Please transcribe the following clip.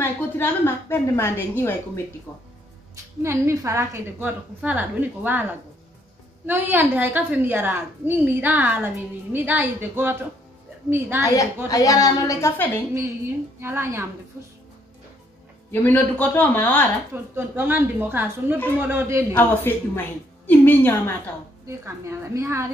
E kotiraaɓe ma, ɓernde ma nden iway ko metti kon. Nen min falaaka de gooto, ko fala ɗo ni ko waalagol. No yiyande hay kafe mi yaraali. Min mi yiɗaa haala min ni, mi yiɗaa yiide gooto. Mi yiɗaa yiide gooto. A yaraano le kafe ɗen? Mi alaa ñaamde fus. Yo mi noddu koto ma o ara. Ton, ɗon anndi mo ka, so noddu mo ɗo de ni. Awa feƴƴu ma hen. Immi ñaama taw. De kam mi ala, mi haari.